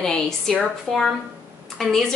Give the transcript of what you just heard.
In a syrup form. And these